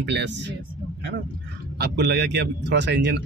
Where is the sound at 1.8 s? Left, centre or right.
Right.